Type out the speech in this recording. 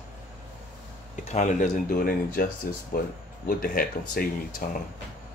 It kind of doesn't do it any justice, but what the heck, I'm saving you time.